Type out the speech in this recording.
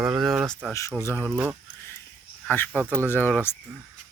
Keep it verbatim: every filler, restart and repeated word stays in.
বাজারে যাওয়ার রাস্তা, আর সোজা হলো হাসপাতালে যাওয়ার রাস্তা।